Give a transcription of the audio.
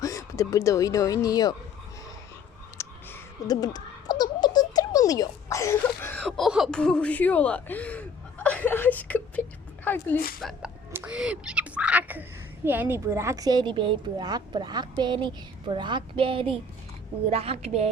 Bu da burada oyun oynuyor. Bu da burada, bu da tırmalıyor. Oha, boğuşuyorlar. Aşkım, beni bırak lütfen. Beni bırak. Yani bırak seni, beni bırak, bırak beni, bırak beni, bırak beni.